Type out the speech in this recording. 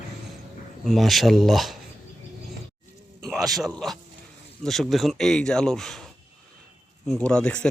মাশাল্লাহ মাশাল্লাহ। দর্শক দেখুন, এই যে আলুর গোড়া দেখছেন।